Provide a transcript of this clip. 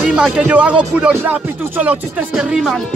Rima, que yo hago puro rap y tú solo chistes que riman.